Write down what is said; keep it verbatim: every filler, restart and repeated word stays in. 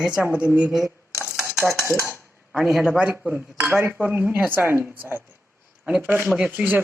ह्याच्यामध्ये मी हे टाकते आणि ह्याला बारीक करून घेते. बारीक करून घेऊन ह्या चाळणीने चाळते आणि परत मग हे फ्रीजर.